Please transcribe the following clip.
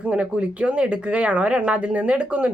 ഇങ്ങനെ കുലുക്കി ഒന്ന് എടുക്കുകയാണ്. ഒരെണ്ണം അതിൽ നിന്ന് എടുക്കുന്നുണ്ട്.